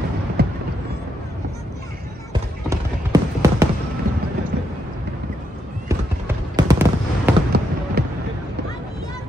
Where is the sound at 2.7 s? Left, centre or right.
Centre.